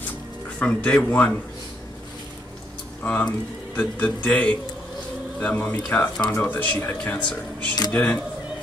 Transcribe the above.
From day one, the day that Mommy Cat found out that she had cancer, she didn't.